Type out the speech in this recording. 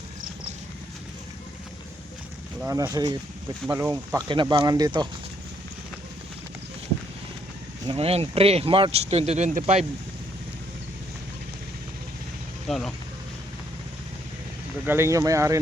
Wala na si Pitmalo pakinabangan dito. Ano ngayon? 3 March 2025. Ano? Gagaling yung may-ari.